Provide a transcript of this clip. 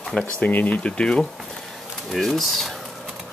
Next thing you need to do is